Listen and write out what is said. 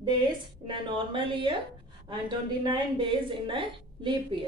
days in a normal year and 29 days in a leap year.